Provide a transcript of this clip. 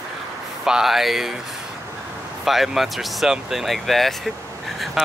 5 months or something like that.